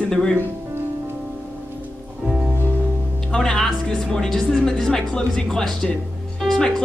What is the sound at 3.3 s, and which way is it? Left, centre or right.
Speech, centre.